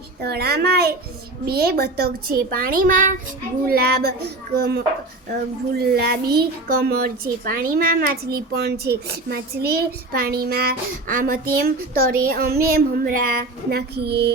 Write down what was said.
તળાવમાં બે બતક છે. પાણીમાં ગુલાબી કમળ છે. પાણીમાં માછલી પણ છે. માછલી પાણીમાં આમ તેમ તરે. અમે મમરા નાખીએ.